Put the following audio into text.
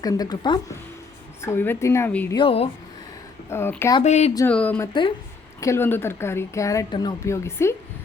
ಸ್ಕಂದಕೃಪಾ. So ಇವತ್ತಿನ video cabbage ಮತ್ತು ಕೆಲವೊಂದು ತರಕಾರಿ ಕ್ಯಾರೆಟನ್ನು ಉಪಯೋಗಿಸಿ.